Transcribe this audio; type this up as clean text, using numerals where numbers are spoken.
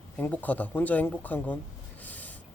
행복하다. 혼자 행복한 건.